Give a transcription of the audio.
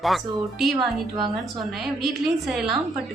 So tea வாங்கிட்டு வாங்கன்னு சொன்னேன். வீட்லேயும் செய்யலாம், பட்.